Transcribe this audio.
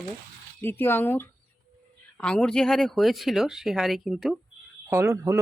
দ্বিতীয় আঙুর, আঙুর যে হারে হয়েছিল সে হারে কিন্তু ফলন হলো।